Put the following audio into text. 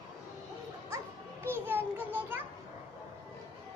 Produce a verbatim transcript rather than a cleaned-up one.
और पिजन को ले जाओ।